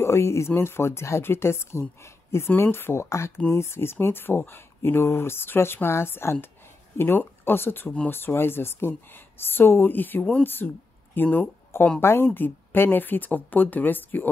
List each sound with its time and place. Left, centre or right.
0.0 s speech: left